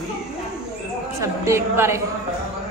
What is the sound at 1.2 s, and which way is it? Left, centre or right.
Speech, centre.